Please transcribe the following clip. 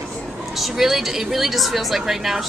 It really just feels like right now.